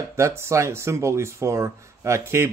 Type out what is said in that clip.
That sign symbol is for cable.